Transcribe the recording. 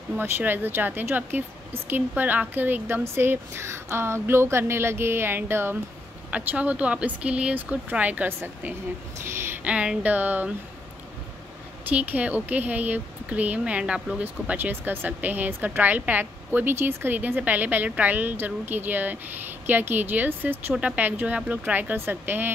Moisturiser चाहते हैं जो आपकी स्किन पर आकर एकदम से ग्लो करने लगे एंड अच्छा हो, तो आप इसके लिए इसको ट्राई कर सकते हैं। एंड ठीक है, ओके है ये क्रीम एंड आप लोग इसको परचेज़ कर सकते हैं। इसका ट्रायल पैक, कोई भी चीज़ ख़रीदने से पहले पहले ट्रायल ज़रूर कीजिए, क्या कीजिए, सिर्फ छोटा पैक जो है आप लोग ट्राई कर सकते हैं।